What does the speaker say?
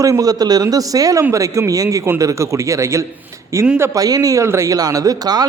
துறைமுகத்திலிருந்து சேலம் வரைக்கும் இயங்கிக் கொண்டிருக்கக்கூடிய ரயில். இந்த பயணிகள் ரயிலானது காலை